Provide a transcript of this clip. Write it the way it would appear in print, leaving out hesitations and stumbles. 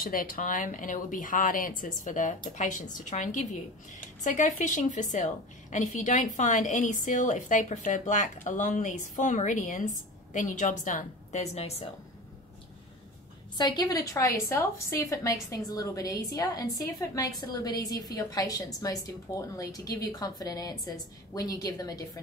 Of their time, and it will be hard answers for the patients to try and give you. So go fishing for SIL, and if you don't find any SIL, if they prefer black along these four meridians, then your job's done. There's no SIL. So give it a try yourself, see if it makes things a little bit easier, and see if it makes it a little bit easier for your patients, most importantly, to give you confident answers when you give them a different